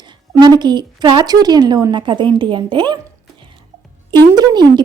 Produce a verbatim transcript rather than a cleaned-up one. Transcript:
మనకి ప్రాచుర్యంలో ఉన్న కథ ఏంటి అంటే, ఇంద్రుని ఇంటి.